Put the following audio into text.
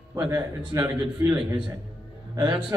Well, it's not a good feeling, is it? And that's